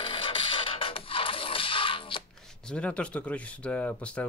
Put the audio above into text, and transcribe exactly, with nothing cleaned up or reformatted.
Несмотря на то, что, короче, сюда поставил.